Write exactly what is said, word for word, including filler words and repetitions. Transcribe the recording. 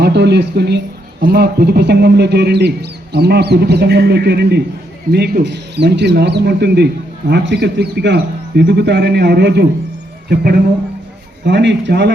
ఆటోలు వేసుకుని, అమ్మ పొదుపు సంఘంలో చేరండి, అమ్మ పొదుపు సంఘంలో చేరండి, మీకు మంచి లాభం ఉంటుంది, ఆర్థిక శక్తిగా ఎదుగుతారని ఆ రోజు చెప్పడము. కానీ చాలా.